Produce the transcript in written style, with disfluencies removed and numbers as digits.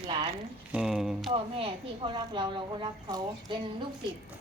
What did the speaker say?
หลาน อืม พ่อแม่ที่เขารักเราเราก็รักเขาเป็นลูกศิษย์